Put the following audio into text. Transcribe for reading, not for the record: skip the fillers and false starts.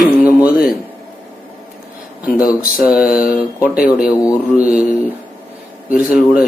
போது அந்த கோட்டையுடைய ஒரு விரிசல் கூட.